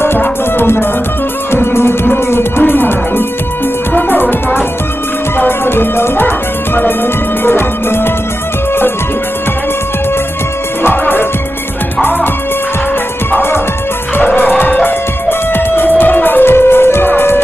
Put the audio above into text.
सो त हो सर, भेट्दा मलाई पनि लाग्छ।